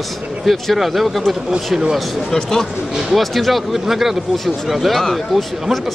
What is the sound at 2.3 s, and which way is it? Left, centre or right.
Speech, centre.